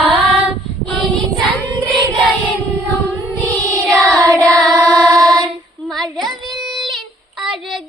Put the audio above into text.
ഇനി ചന്ദ്രിക എന്നും നീരാടാൻ. മഴവില്ലിൻ അഴകിൽ.